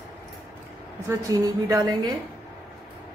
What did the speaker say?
इसमें चीनी भी डालेंगे।